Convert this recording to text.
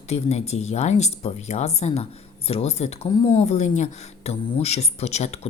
Активна діяльність пов'язана з розвитком мовлення, тому що спочатку.